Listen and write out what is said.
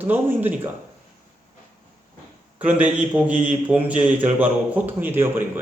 너무 힘드니까. 그런데 이 복이 범죄의 결과로 고통이 되어버린 거예요.